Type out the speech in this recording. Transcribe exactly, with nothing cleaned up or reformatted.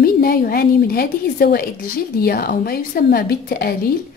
منا يعاني من هذه الزوائد الجلدية أو ما يسمى بالتآليل.